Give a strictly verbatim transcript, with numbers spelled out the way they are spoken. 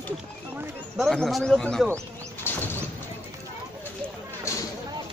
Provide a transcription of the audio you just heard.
দাঁড়ান, নামি যাচ্ছেন কেন?